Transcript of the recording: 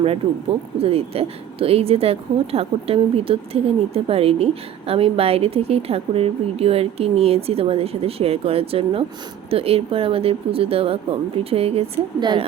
আমরা ঢুকবো পুজো দিতে। তো এই যে দেখো, ঠাকুরটা আমি ভিতর থেকে নিতে পারিনি, আমি বাইরে থেকেই ঠাকুরের ভিডিও আর কি নিয়েছি তোমাদের সাথে শেয়ার করার জন্য। তো এরপর আমাদের পুজো দেওয়া কমপ্লিট হয়ে গেছে। ডাল।